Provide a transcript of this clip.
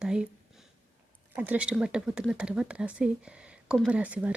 అదృష్టం పట్టబోతున్న తర్వాత రాశి కుంభరాశి వారు.